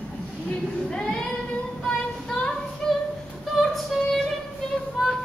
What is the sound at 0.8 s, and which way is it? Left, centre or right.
Child singing, centre.